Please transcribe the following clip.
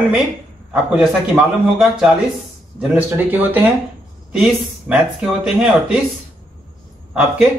में आपको जैसा कि मालूम होगा 40 जनरल स्टडी के होते हैं, 30 मैथ्स के होते हैं और 30 आपके।